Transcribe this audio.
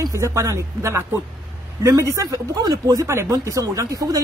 Faisait quoi dans la côte? Le médecin, pourquoi vous ne posez pas les bonnes questions aux gens qu'il faut vous?